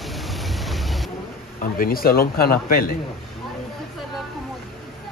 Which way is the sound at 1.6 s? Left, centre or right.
Left.